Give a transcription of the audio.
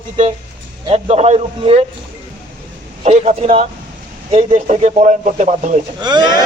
এক দফায় রূপ নিয়ে শেখ হাসিনা এই দেশ থেকে পলায়ন করতে বাধ্য হয়েছে।